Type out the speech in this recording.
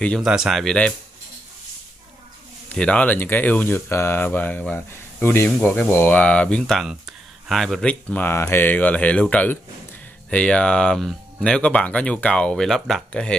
Khi chúng ta xài về đêm. Thì đó là những cái ưu nhược và ưu điểm của cái bộ biến tần hybrid mà hệ gọi là hệ lưu trữ. Thì nếu các bạn có nhu cầu về lắp đặt cái hệ.